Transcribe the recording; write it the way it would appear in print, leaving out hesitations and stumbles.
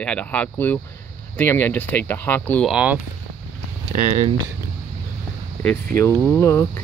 It had a hot glue. I think I'm gonna just take the hot glue off, and if you look,